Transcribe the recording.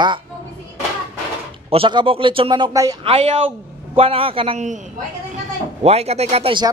Usa ka buok lechon manok, nay, ayaw kuan ha kanang way katay-katay. Way katay-katay siya.